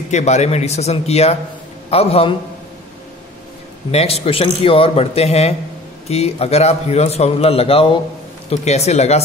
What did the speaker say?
के बारे में डिस्कशन किया। अब हम नेक्स्ट क्वेश्चन की ओर बढ़ते हैं कि अगर आप हीरोन्स फार्मूला लगाओ तो कैसे लगा।